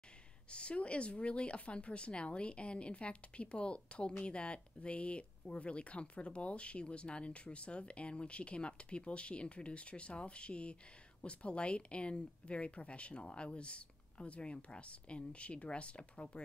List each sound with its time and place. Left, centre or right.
0.5 s speech: left